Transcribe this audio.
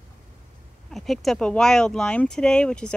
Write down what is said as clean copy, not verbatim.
I picked up a wild lime today, which is